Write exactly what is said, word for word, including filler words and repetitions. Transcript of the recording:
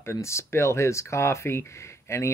And spill his coffee, and he